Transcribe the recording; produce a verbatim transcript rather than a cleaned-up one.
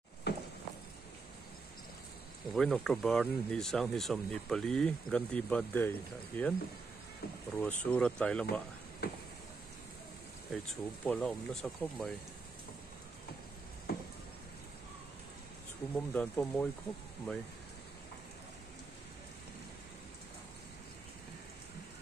Vawiin October ni sang ni sawmhnih pali Gandhi birthday ah hian ruah sur a tlai lamah hei chhum pawh la awm nasa khawp mai. Chhum awm dan pawh mawi khawp mai.